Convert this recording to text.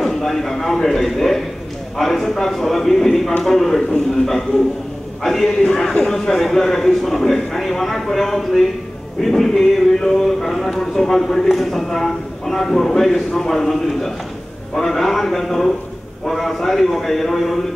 దానికి అకామిడేట్ అయితే ఆ రిసెప్టార్స్ వల్ల బీపీని కంట్రోల్లో పెట్టుకుంటుంది డ్రగ్. అది ఏంటి కంటిన్యూస్ గా రెగ్యులర్ గా తీసుకున్నప్పుడే. కానీ 104 ఏమవుతుంది, పీపుల్కి వీళ్ళు అక్కడ ఉన్నటువంటి so called politicians అంతా 104 ఉపయోగిస్తున్నాం, వాళ్ళు మందులు ఇచ్చేస్తారు. ఒక గ్రామానికి వెళ్తారు, ఒకసారి ఒక 20 రోజులు.